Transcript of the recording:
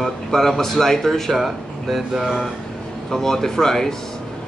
Para mas lighter siya than the kamote fries.